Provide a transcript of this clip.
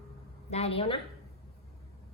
ได้แล้วนะ